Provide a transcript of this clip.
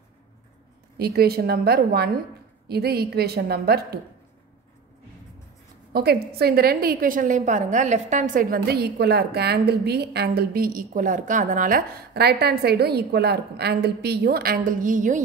Equation number 1, இது equation number 2. Okay, so இந்த ரெண்டு ஈக்குவேஷன்லையும் பாருங்கள், left hand side வந்து ஈக்குவலாக இருக்குது, angle B angle B ஈக்குவலாக இருக்குது. அதனால் ரைட் ஹேண்ட் சைடும் ஈக்குவலாக இருக்கும், ஆங்கிள் பியும் ஆங்கிள் இயும்.